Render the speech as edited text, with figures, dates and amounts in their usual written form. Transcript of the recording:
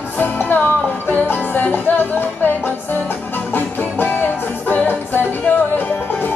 Sitting on a fence and it doesn't make much sense. You keep me in suspense and you know it.